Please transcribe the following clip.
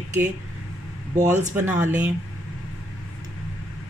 के बॉल्स बना लें।